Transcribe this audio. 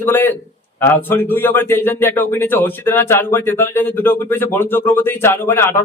বলে 2 ওভারে 23 রান দিয়ে একটা উইকেট নিয়েছে। হর্ষিত রানা 4 ওভারে 43 রান দিয়ে দুটো উইকেট পেয়েছে। বরুণ চক্রবর্তী 4 ওভারে 18।